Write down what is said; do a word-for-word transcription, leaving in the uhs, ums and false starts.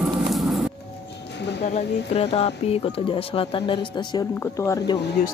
Sebentar lagi kereta api Kutojaya Selatan dari stasiun Kutoarjo menuju.